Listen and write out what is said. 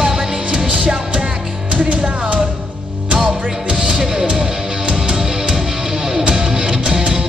I need you to shout back pretty loud. I'll bring the sugar.